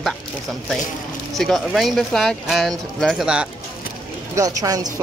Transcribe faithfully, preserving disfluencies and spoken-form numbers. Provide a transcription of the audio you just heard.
Back or something. So you got a rainbow flag and look at that. You got a trans flag.